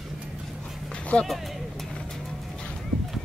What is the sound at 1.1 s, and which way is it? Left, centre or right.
Speech, left.